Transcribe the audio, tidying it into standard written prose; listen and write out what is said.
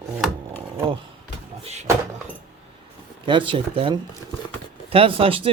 Oh maşallah. Gerçekten ters açtı.